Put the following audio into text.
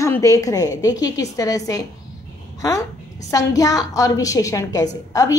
हम देख रहे हैं, देखिए किस तरह से, हाँ, संज्ञा और विशेषण कैसे। अब।